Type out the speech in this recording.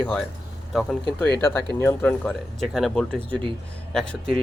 হয়, তখন কিন্তু এটা তাকে নিয়ন্ত্রণ করে। যেখানে ভোল্টেজ যদি 130।